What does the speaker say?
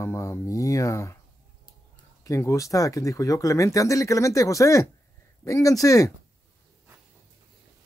Mamma mía. ¿Quién gusta? ¿Quién dijo yo? Clemente, ándele, Clemente, José. Vénganse.